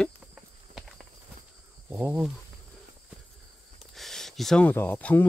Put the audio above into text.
이상하다. 방문.